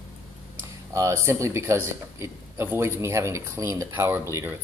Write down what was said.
Simply because it avoids me having to clean the power bleeder.